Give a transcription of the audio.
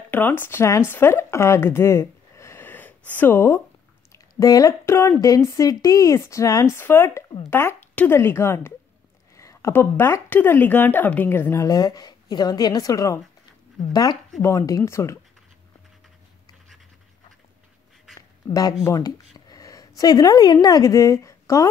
Electrons transfer ஆகுது. So the electron density is transferred back to the ligand. அப்போ back to the ligand அப்படிங்கிறதுனால இதை வந்து என்ன சொல்கிறோம்? பேக் பாண்டிங் சொல்கிறோம். Back bonding. So இதனால் என்ன ஆகுது?